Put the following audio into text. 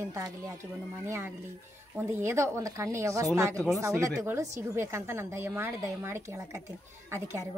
ಆಗಲಿ, ಆಕೆಗೆ ಒಂದು ಮನೆ ಆಗಲಿ, ಒಂದು ಏದೋ ಒಂದು ಕಣ್ಣು ವ್ಯವಸ್ಥೆ ಆಗಲಿ, ಸವಲತ್ತುಗಳು ಸಿಗಬೇಕಂತ ನಾನು ದಯಮಾಡಿ ದಯಮಾಡಿ ಕೇಳಕತ್ತೀನಿ ಅಧಿಕಾರಿಗಳು.